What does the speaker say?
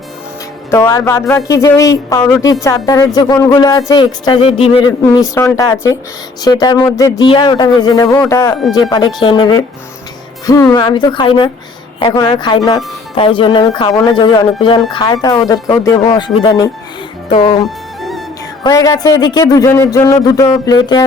তো আর বাদ বাকি যে ওই পাউরুটির চারধারের যে কোনগুলো আছে, এক্সট্রা যে ডিমের মিশ্রণটা আছে সেটার মধ্যে দিয়ে আর ওটা ভেজে নেবো। ওটা যে পারে খেয়ে নেবে। আমি তো খাই না, এখন আর খাই না, তাই জন্য আমি খাবো না। যদি অনেকজন খায় তা ওদেরকেও দেবো, অসুবিধা নেই। তো হয়ে গেছে এদিকে দুজনের জন্য দুটো প্লেটে।